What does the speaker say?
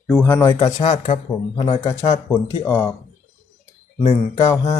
ดูฮานอยกาชาดครับผมฮานอยกาชาดผลที่ออก 195